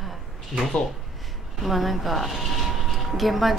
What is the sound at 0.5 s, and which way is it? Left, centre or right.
A woman's voice, centre.